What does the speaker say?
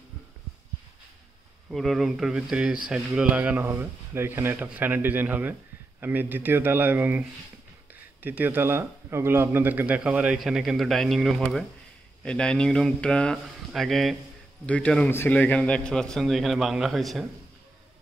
পুরো রুমটার ভিতরে সাইডগুলো লাগানো হবে। আর এখানে একটা ফ্যানের ডিজাইন হবে। আমি দ্বিতীয় তলা এবং তৃতীয় তলা ওগুলো আপনাদেরকে দেখাবার। এখানে কিন্তু ডাইনিং রুম হবে। এই ডাইনিং রুমটা আগে দুইটা রুম ছিল, এখানে দেখতে পাচ্ছেন যে এখানে ভাঙ্গা হয়েছে।